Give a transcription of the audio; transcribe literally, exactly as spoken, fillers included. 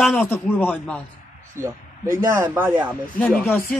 Azt a kurva hagymát. Szia. Még nem, várjál, még szia. Nem igaz, szia.